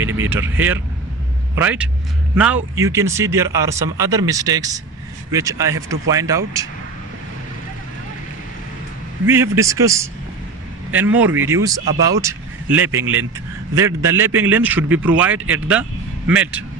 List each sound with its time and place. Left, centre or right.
0.0 s vehicle: right
0.3 s a man's voice: centre
9.2 s a man's voice: centre
13.0 s speech: right
13.7 s a man's voice: centre